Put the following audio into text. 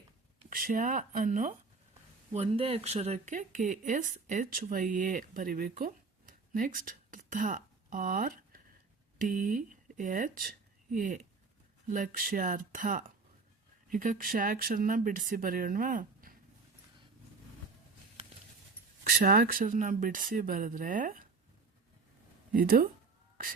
ಕ್ಷ ಅನ್ನೋ ಒಂದೇ ಅಕ್ಷರಕ್ಕೆ KSHYA ಬರಿಬೇಕು. Next ಥ, RTHA, ಲಕ್ಷ್ಯಾರ್ಥ. ಈಗ ಕ್ಷಾಕ್ಷರನ ಬಿಡಿಸಿ ಬರೆಯೋಣವಾ? ಕ್ಷಾಕ್ಷರನ ಬಿಡಿಸಿ ಬರೆದ್ರೆ ಇದು.